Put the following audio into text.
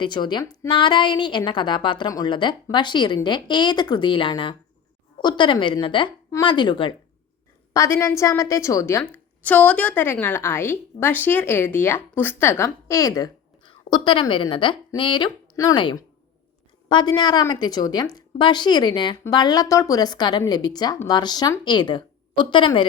ചോദ്യം, നാരായണി എന്ന കഥാപാത്രം ഉള്ളത് ബഷീറിന്റെ ഏത് കൃതിയിലാണ്? ഉത്തരം വരുന്നത് മതിലുകൾ. 15-ാമത്തെ ചോദ്യം, ചോദ്യോത്തരങ്ങളായി ബഷീർ എഴുതിയ പുസ്തകം ഏത്? ഉത്തരം വരുന്നത് നേരും നുണയും. 16-ാമത്തെ ചോദ്യം, ബഷീറിന് വള്ളത്തോൾ പുരസ്കാരം ലഭിച്ച വർഷം ഏത്? ഉത്തരം.